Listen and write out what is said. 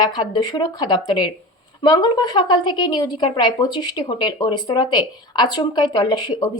খাদ্য সুরক্ষা দপ্তরের। মঙ্গলবার সকাল থেকে নিউ দীঘার প্রায় 25টি হোটেল ও রেস্তোরাঁতে আচমকাই তল্লাশি অভিযান।